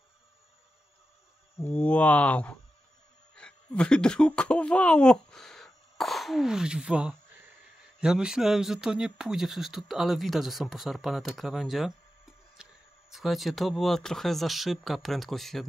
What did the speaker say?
Wow! Wydrukowało! Kurwa! Ja myślałem, że to nie pójdzie, przecież to, ale widać, że są poszarpane te krawędzie. Słuchajcie, to była trochę za szybka prędkość.